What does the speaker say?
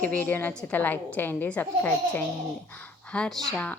Video నచ్చితే like చేయండి, subscribe చేయండి. హర్ష.